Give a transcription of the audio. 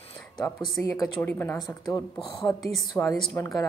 तो आप उससे ये कचौड़ी बना सकते हो और बहुत ही स्वादिष्ट बनकर।